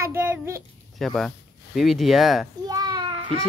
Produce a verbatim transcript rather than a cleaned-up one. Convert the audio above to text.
Ada Bi. Siapa? Bi Widya. Iya. Bi.